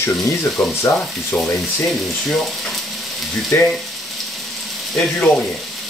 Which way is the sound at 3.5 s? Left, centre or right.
Left.